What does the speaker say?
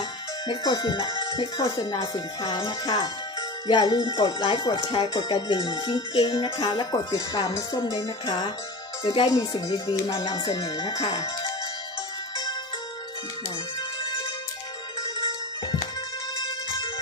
ไม่โฆษณาสินค้านะคะ อย่าลืมกดไลค์กดแชร์กดกระดิ่งกิ้งๆนะคะและกดติดตามแม่ส้มด้วยนะคะจะได้มีสิ่งดีๆมานำเสนอนะคะ